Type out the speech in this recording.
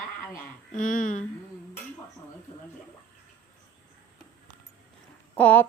Kopi.